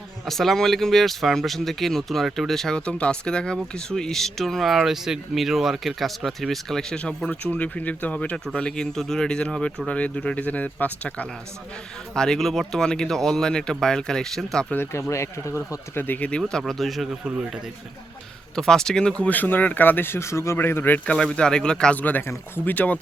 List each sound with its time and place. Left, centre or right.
0.3 s speech: centre
14.7 s speech: left
16.5 s speech: centre
18.5 s speech: centre; by 21.0 s left
21.0 s speech: centre